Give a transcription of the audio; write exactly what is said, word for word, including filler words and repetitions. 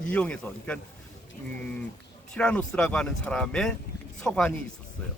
이용해서, 그러니까 음, 티라노스라고 하는 사람의 서관이 있었어요.